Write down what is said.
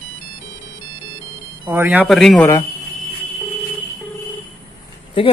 और यहाँ पर रिंग हो रहा है, ठीक है।